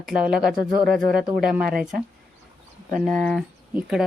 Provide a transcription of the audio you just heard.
लावला का तो जोराजोरात उड्या मारायचा. पण इकडं.